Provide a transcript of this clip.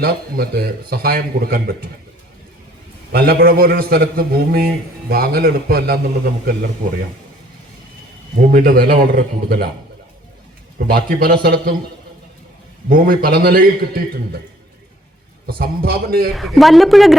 മറ്റേ സഹായം കൊടുക്കാൻ പറ്റും. വല്ലപ്പുഴ പോലൊരു സ്ഥലത്ത് ഭൂമി വാങ്ങൽ എളുപ്പമല്ല എന്നുള്ളത് നമുക്ക് എല്ലാവർക്കും അറിയാം. ഭൂമിയുടെ വില വളരെ കൂടുതലാണ്. ഇപ്പൊ ബാക്കി പല സ്ഥലത്തും ഭൂമി പല നിലയിൽ കിട്ടിയിട്ടുണ്ട്. അപ്പൊ സംഭാവനയായിട്ട് വല്ലപ്പുഴ.